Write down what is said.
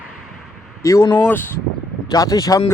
ইউনূস জাতিসংঘ।